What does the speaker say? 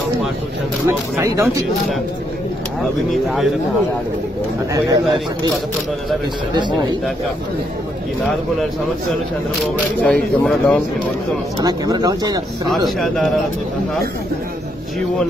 పాటు చంద్రబాబు నాయుడు చేసిన అవినీతి మేరకు 30వ తారీఖు 11వ నెల 2018 దాకా ఈ 4.5 సంవత్సరాలు చంద్రబాబు నాయుడు గారు మొత్తం సాక్ష్యాధారాలతో సహా జీవో.